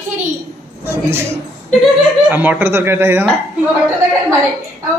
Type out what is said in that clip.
ଆଉ ମଟର ତରକାରୀଟା ହେଇଥାନ୍ତା। ମଟର ତରକାରୀ ନାହିଁ। ଆଉ।